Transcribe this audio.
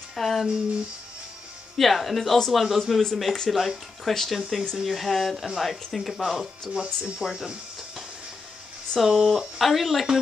And yeah, and it's also one of those movies that makes you like question things in your head and like think about what's important. So I really like